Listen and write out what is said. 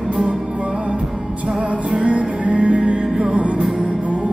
것과 잦은 이별에도.